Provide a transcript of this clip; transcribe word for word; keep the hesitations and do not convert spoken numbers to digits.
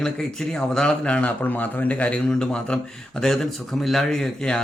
ഇച്ചിരി അവതാളത്തിലാണ്. അപ്പോൾ മാധവന്റെ കാര്യങ്ങൾ കൊണ്ട് മാത്രം അദ്ദേഹത്തിന് സുഖമില്ലാഴികയൊക്കെയാണ്.